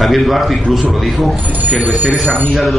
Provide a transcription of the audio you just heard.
Javier Duarte incluso lo dijo, que Elba Esther es amiga de los